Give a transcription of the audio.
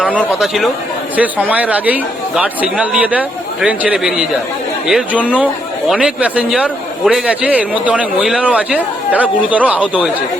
দাঁড়ানোর কথা ছিল, সে সময়ের আগেই গার্ড সিগন্যাল দিয়ে দেয়, ট্রেন ছেড়ে বেরিয়ে যায়। এর জন্য অনেক প্যাসেঞ্জার পড়ে গেছে, এর মধ্যে অনেক মহিলারাও আছে, তারা গুরুতর আহত হয়েছে।